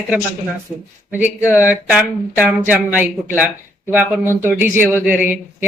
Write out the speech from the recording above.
कार्यक्रमातून असो, म्हणजे एक टाम टाम जाम नाही कुठला, किंवा आपण म्हणतो डीजे वगैरे.